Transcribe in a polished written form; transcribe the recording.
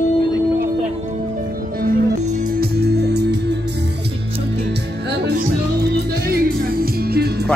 Quite